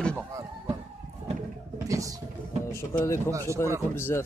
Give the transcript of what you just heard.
Voilà. Peace. شكرا لكم، شكرا لكم بزاف.